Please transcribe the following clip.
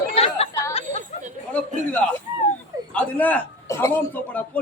புரியுதா? அது என்ன ஹமாம் சோப்படா?